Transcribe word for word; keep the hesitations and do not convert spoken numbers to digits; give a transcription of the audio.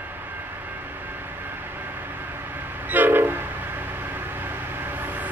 (no speech)